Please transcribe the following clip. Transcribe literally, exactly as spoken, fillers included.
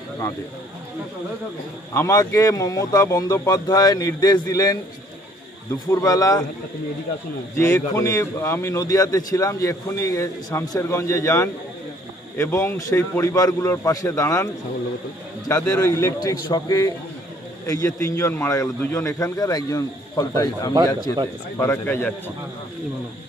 কাঁধে। আমাকে মমতা বন্দ্যোপাধ্যায় নির্দেশ দিলেন দুপুরবেলা যে এক্ষুনি, আমি নদিয়াতে ছিলাম, যে এক্ষুনি শামশেরগঞ্জে যান এবং সেই পরিবারগুলোর পাশে দাঁড়ান যাদের ওই ইলেকট্রিক শকে এই যে তিনজন মারা গেল, দুজন এখানকার, একজন ফলতায়, আমি যাচ্ছি ফারাক্কায় যাচ্ছি।